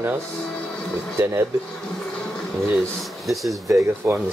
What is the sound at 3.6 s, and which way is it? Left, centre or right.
Speech, right.